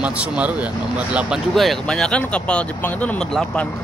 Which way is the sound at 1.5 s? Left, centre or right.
Centre.